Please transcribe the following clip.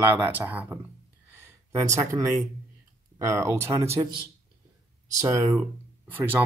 Allow that to happen. Then secondly, alternatives. So, for example,